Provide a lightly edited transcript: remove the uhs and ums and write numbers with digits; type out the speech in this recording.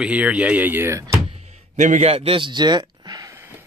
Here, yeah. Then we got this gent.